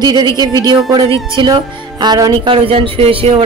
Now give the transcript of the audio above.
দিদিকে ভিডিও করে দিচ্ছিল, আর অনিকা রোজান শুয়ে শুয়ে।